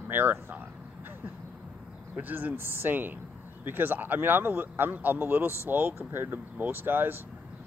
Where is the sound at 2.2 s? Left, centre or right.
Right.